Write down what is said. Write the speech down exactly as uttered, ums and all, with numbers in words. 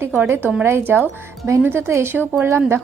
করে, তোমরাই যাও। ভেন্যুতে তো এসেও পড়লাম। দেখো।